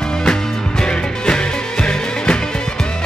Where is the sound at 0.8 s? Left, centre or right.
Left.